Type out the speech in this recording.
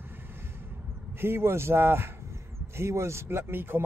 He was let me come